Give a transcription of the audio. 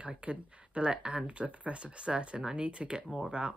I could, Villette and the Professor for certain. I need to get more about